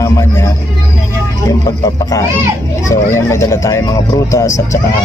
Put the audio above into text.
Mama niya yung pagpapakain. So ayan, may dala tayo mga prutas at saka